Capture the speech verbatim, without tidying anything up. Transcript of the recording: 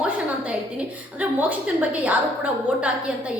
ಅಂತ ಹೇಳ್ತೀನಿ. ಅಂದರೆ ಮೋಕ್ಷಿತನ ಬಗ್ಗೆ ಯಾರು ಕೂಡ ಓಟ್ ಹಾಕಿ ಅಂತ.